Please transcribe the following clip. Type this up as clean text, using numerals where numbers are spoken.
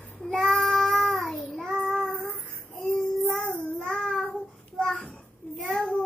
لا إله إلا الله وحده.